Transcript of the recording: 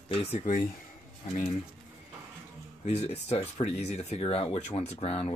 Basically, I mean, it's pretty easy to figure out which one's ground,